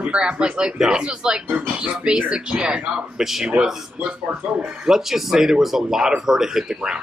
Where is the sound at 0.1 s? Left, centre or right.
Right.